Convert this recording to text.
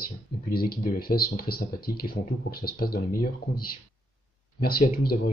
Et puis les équipes de l'EFS sont très sympathiques et font tout pour que ça se passe dans les meilleures conditions. Merci à tous d'avoir